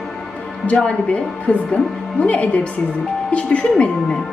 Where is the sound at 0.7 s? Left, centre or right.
Left.